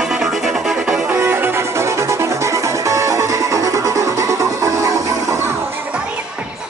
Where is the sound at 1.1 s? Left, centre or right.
Right.